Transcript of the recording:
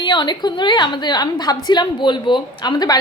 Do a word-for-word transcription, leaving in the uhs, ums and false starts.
নিয়ে অনেকক্ষণ ধরেই আমাদের আমি ভাবছিলাম বলবো, আমাদের বাড়ি।